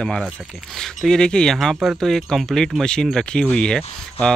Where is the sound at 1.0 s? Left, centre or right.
Centre.